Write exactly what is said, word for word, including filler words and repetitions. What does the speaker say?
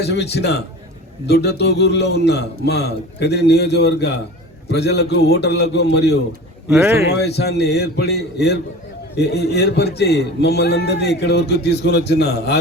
అవకాశం ఇచ్చిన దొడ్డతోగూరులో ఉన్న మా కదిరి నియోజకవర్గ ప్రజలకు, ఓటర్లకు మరియు ఈ సమావేశాన్ని ఏర్పడి ఏర్- ఏ- ఏర్పరిచి మమ్మల్ని అందరినీ ఇక్కడ వరకు తీసుకొని వచ్చిన.